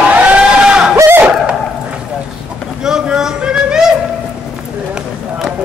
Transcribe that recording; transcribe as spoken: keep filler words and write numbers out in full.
Go, girl.